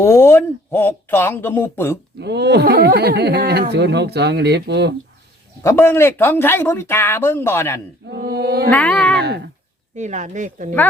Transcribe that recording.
062ตัวหมูปึก โอ้ย062หลีปู ก็เบิ่งเลขทองใช้บ่มีตาเบิ่งบ่นั่น นั่น นี่ล่ะเลขตัวนี้